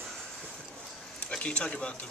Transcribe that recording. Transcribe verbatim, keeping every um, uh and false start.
Uh, can you talk about the